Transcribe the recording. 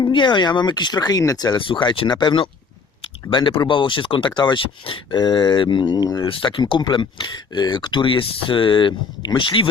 Nie, ja mam jakieś trochę inne cele, słuchajcie, na pewno będę próbował się skontaktować z takim kumplem, który jest myśliwy.